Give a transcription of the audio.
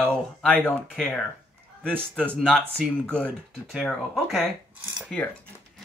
No, I don't care. This does not seem good to Taro. Okay, here.